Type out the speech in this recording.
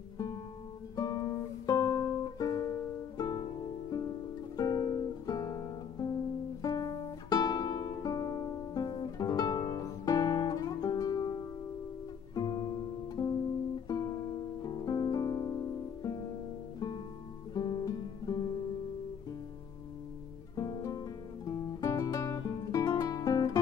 (no speech)